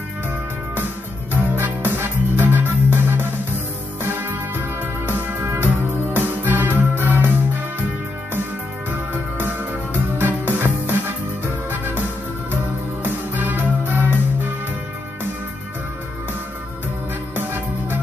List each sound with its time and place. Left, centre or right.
1.3 s music: right
9.1 s music: right
13.0 s music: right
17.4 s music: right